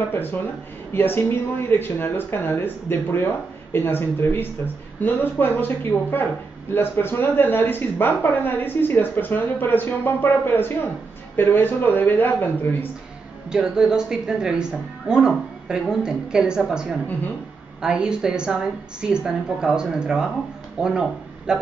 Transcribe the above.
Persona y asimismo direccionar los canales de prueba en las entrevistas. No nos podemos equivocar. Las personas de análisis van para análisis y las personas de operación van para operación, pero eso lo debe dar la entrevista. Yo les doy dos tips de entrevista. Uno, pregunten qué les apasiona. Ahí ustedes saben si están enfocados en el trabajo o no. La